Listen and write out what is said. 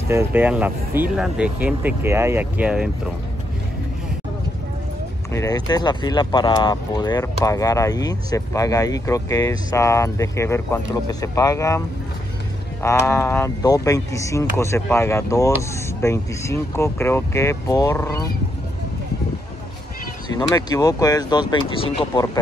Ustedes vean la fila de gente que hay aquí adentro. Mira, esta es la fila para poder pagar ahí. Se paga ahí, creo que es a, deje ver cuánto es lo que se paga. A 2.25 se paga, 2.25 creo que por, si no me equivoco es 2.25 por